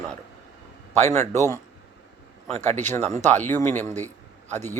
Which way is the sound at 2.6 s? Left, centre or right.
Right.